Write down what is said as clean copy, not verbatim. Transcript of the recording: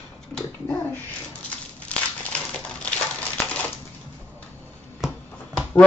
Rick Nash.